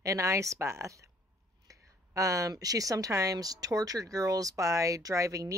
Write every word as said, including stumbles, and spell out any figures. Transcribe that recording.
an ice bath. Um, she sometimes tortured girls by driving